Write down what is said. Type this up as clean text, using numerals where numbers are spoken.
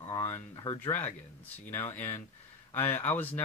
On her dragons, you know, and I was never.